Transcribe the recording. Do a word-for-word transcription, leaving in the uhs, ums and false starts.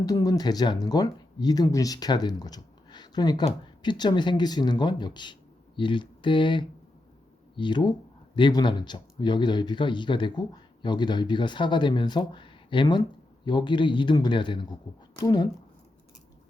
삼 등분 되지 않는 걸 이 등분 시켜야 되는 거죠. 그러니까 P점이 생길 수 있는 건 여기 일 대 이로 내분하는 점. 여기 넓이가 이가 되고 여기 넓이가 사가 되면서 M은 여기를 이 등분해야 되는 거고 또는.